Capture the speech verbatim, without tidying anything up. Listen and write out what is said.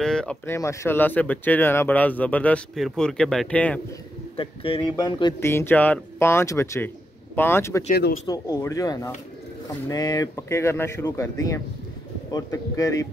अपने माशाल्लाह से बच्चे जो है ना बड़ा ज़बरदस्त फिर फुर के बैठे हैं। तकरीबन कोई तीन चार पाँच बच्चे पाँच बच्चे दोस्तों और जो है ना हमने पक्के करना शुरू कर दिए हैं। और तकरीबन।